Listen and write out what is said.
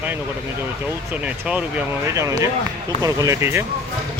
કાંઈ ન ઘટે મિત્રો. 1406 રૂપિયામાં વેચાણો છે. સુપર ક્વોલિટી છે.